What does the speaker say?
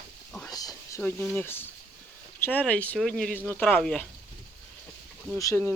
Ось, сьогодні в них вчора і сьогодні різнотрав'я. Конюшини.